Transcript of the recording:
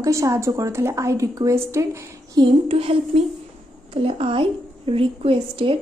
আমাকে সাহায্য করো। তাহলে I requested him to help me. তাহলে I requested.